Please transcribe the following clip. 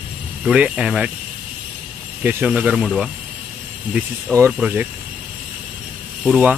Today I am at Keshavnagar Mundhwa. This is our project Purva.